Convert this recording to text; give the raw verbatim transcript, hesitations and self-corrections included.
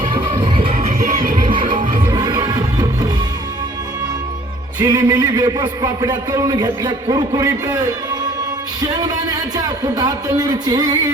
चिलीमिली vapours पापड्या तळून घेतल्या कुरकुरीत, शेंगदाण्याच्या कुटात मिरची.